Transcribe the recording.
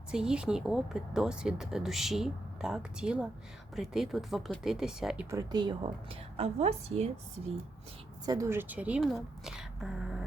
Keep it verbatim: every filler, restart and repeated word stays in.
Це їхній опит, досвід душі, так, тіла, прийти тут, воплотитися і пройти його. А у вас є свій. Це дуже чарівно.